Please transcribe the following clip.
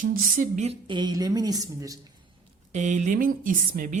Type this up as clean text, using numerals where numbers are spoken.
İkincisi bir eylemin ismidir. Eylemin ismi bir